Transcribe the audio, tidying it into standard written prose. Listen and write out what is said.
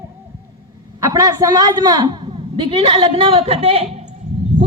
આપણા સમાજમાં દીકરીના લગ્ન વખતે.